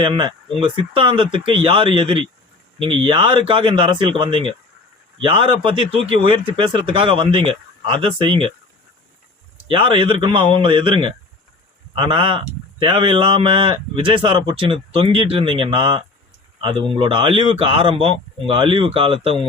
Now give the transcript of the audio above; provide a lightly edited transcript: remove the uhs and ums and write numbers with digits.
என்ன? உங்க சித்தாந்தத்துக்கு யார் எதிரி? நீங்க யாருக்காக இந்த அரசியலுக்கு வந்தீங்க? யாரை பத்தி தூக்கி உயர்த்தி பேசுறதுக்காக வந்தீங்க? அதை செய்யுங்க. யாரை எதிர்க்கணுமோ அவங்கள எதிருங்க. ஆனா தேவையில்லாம விஜய் சாரை புடிச்சின்னு தொங்கிட்டு இருந்தீங்கன்னா அது உங்களோட அழிவுக்கு ஆரம்பம். உங்க அழிவு காலத்தை.